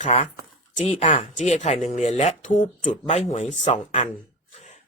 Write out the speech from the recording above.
คะจี้ไอ้ไข่1เหรียญและธูปจุดใบหวย2อัน